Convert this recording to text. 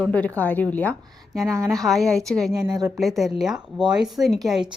ഒരു കാര്യമില്ല. ഞാൻ അങ്ങനെ ഹായ് അയച്ചു കഴിഞ്ഞാൽ എന്നെ റിപ്ലൈ തരില്ല. വോയിസ് എനിക്ക് അയച്ചു.